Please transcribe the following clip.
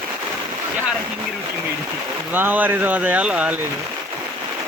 ક્યારે હિંગી રોટી મળી? વાહવારી તો બધા હાલો હાલીને.